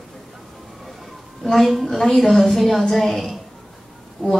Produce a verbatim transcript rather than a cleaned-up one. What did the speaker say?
兰兰屿的核废料在五。